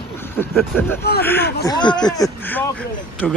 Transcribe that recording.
तो।